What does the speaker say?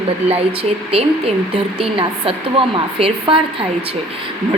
બદલાય છે તેમ તેમ ધરતીના સત્વમાં ફેરફાર થાય છે.